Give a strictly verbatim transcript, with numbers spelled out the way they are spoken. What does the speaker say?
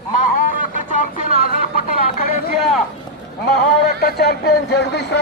Maharashtra champion Azad Patel आखाड्यात या. Maharashtra champion Jagdish.